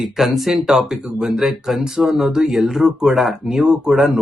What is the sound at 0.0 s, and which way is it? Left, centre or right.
Speech, centre.